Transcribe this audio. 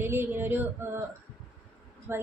ഇങ്ങനൊരു.